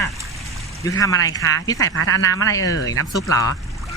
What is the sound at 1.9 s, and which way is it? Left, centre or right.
Speech, left.